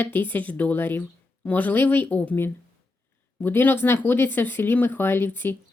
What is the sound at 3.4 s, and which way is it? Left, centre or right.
A woman's voice, left.